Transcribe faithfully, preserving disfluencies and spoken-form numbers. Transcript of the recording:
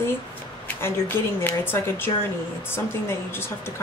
And you're getting there. It's like a journey. It's something that you just have to